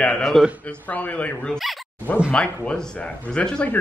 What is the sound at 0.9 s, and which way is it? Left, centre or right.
Speech, left.